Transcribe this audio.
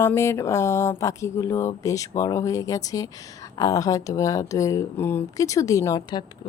গ্রামের পাখিগুলো বেশ বড় হয়ে গেছে। হয়তো বা কিছুদিন অর্থাৎ।